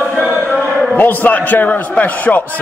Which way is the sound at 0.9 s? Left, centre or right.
Left.